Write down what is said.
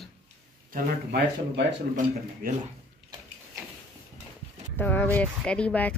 चलो बाहर चलो, बाहर चलो, बंद करने यला। तो હવે કરી બાત.